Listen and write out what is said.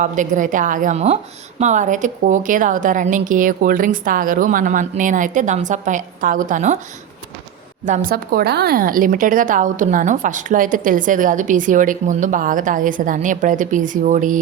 దగ్గర అయితే ఆగాము. మా వారైతే కోకే తాగుతారండి, ఇంకే కూల్ డ్రింక్స్ తాగరు. నేనైతే థమ్సప్ తాగుతాను. థమ్సప్ కూడా లిమిటెడ్గా తాగుతున్నాను. ఫస్ట్లో అయితే తెలిసేది కాదు, పీసీఓడికి ముందు బాగా తాగేసేదాన్ని. ఎప్పుడైతే పీసీఓడి